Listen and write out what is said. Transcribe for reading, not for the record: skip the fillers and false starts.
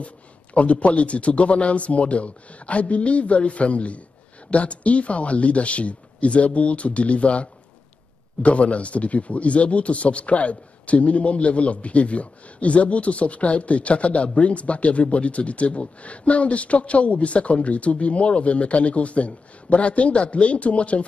of the polity to governance model, I believe very firmly that if our leadership is able to deliver governance to the people, is able to subscribe to a minimum level of behavior, is able to subscribe to a charter that brings back everybody to the table. Now, the structure will be secondary. It will be more of a mechanical thing. But I think that laying too much emphasis